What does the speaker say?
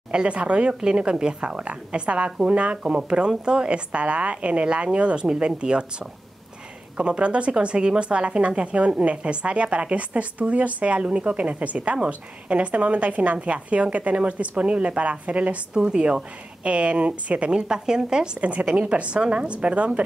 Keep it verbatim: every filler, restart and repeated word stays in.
El desarrollo clínico empieza ahora. Esta vacuna, como pronto, estará en el año dos mil veintiocho. Como pronto, si conseguimos toda la financiación necesaria para que este estudio sea el único que necesitamos. En este momento hay financiación que tenemos disponible para hacer el estudio en siete mil pacientes, en siete mil personas, perdón, pero